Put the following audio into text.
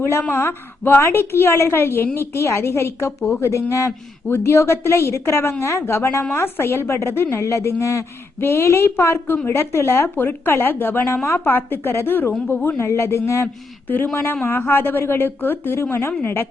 மூலமா வாடிக்கையாளர்கள் எண்ணிக்கை அதிகரிக்க போகுதுங்க. உத்தியோகத்துல இருக்கிறவங்க கவனமா செயல்படுறது நல்லதுங்க. வேலை பார்க்கும் இடத்துல பொருட்களை கவனமா பார்த்துக்கிறது ரொம்பவும் நல்லதுங்க. திருமணம் ஆகாதவர்களுக்கு திருமணம் நடக்க.